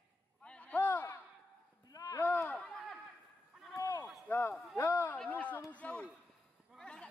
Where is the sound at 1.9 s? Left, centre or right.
Left.